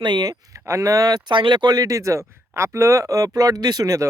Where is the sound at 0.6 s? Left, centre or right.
Right.